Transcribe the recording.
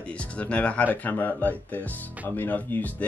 Because I've never had a camera like this. I mean, I've used